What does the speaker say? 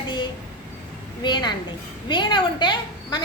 అది వీణ అండి. వీణ ఉంటే మన.